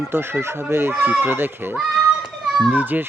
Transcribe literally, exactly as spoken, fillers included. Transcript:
শৈশবের এই চিত্র দেখে নিজের।